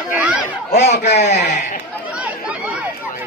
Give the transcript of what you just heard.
Oke.